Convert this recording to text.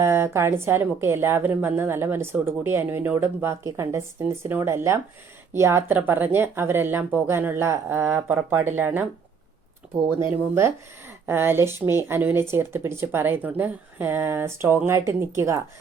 കാണിച്ചാലുമൊക്കെ എല്ലാവരും വന്ന് നല്ല മനസ്സോടുകൂടി അനുവിനോടും ബാക്കി കണ്ടസ്റ്റൻസിനോടെല്ലാം യാത്ര പറഞ്ഞ് അവരെല്ലാം പോകാനുള്ള പുറപ്പാടിലാണ്. പോകുന്നതിന് മുമ്പ് ലക്ഷ്മി അനുവിനെ ചേർത്ത് പിടിച്ച് പറയുന്നുണ്ട്, സ്ട്രോങ് ആയിട്ട് നിൽക്കുക.